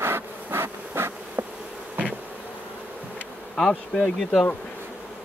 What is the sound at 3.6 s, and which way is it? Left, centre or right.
Speech, centre.